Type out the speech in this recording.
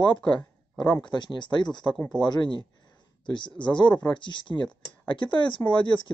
Лапка, рамка точнее, стоит вот в таком положении. То есть зазора практически нет. А китаец молодец.